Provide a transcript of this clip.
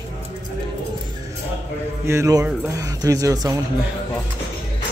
ये लोअर 307 हमें। वाह।